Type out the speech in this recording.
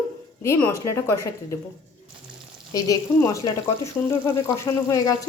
দিয়ে মশলাটা কষাতে দেবো। এই দেখুন মশলাটা কত সুন্দরভাবে কষানো হয়ে গেছে।